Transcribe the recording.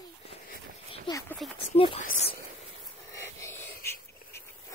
Yeah, but they can sniff us.